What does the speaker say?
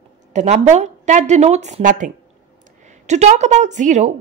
The number that denotes nothing. To talk about zero,